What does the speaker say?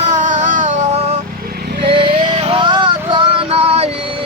देहाचा नाही.